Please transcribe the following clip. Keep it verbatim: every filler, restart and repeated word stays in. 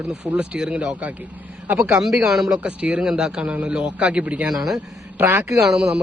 Full steering ലോക്കാക്കി. അപ്പോൾ കമ്പി കാണുമ്പോഴൊക്കെ സ്റ്റിയറിംഗ് എന്താക്കാനാണ്? ലോക്കാക്കി പിടിക്കാനാണ്. ട്രാക്ക് കാണുമ്പോൾ നമുക്ക്.